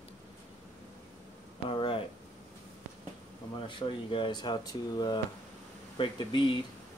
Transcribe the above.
Alright, I'm going to show you guys how to break the bead.